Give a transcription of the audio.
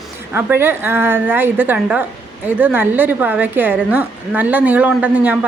അപ്പോൾ ഇത് കണ്ടോ, ഇത് നല്ലൊരു പാവയ്ക്കായിരുന്നു. നല്ല നീളമുണ്ടെന്ന് ഞാൻ.